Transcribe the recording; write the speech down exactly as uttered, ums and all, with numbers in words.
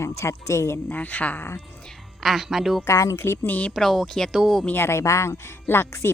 อย่างชัดเจนนะคะ อ่ะ มาดูกันคลิปนี้โปรเคลียร์ตู้มีอะไรบ้าง หลักสิบ